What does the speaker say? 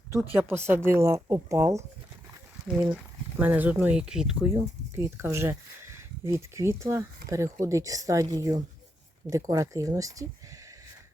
Тут я посадила опал. Він в мене з одною квіткою. Квітка вже відквітла, переходить в стадію декоративності.